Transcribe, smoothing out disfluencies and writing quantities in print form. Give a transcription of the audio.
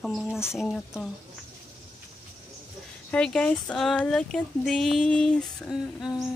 Ko muna sa inyo to. Here guys, oh, look at this.